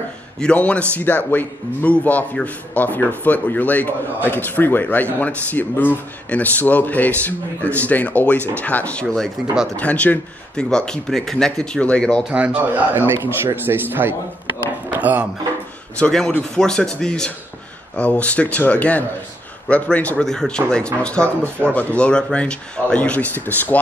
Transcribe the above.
You don't want to see that weight move off your foot or your leg like it's free weight, right? You want it to see it move in a slow pace and it's staying always attached to your leg. Think about the tension, think about keeping it connected to your leg at all times and making sure it stays tight. So again, we'll do 4 sets of these. We'll stick to, again, rep range that really hurts your legs. When I was talking before about the low rep range, I usually stick to squat.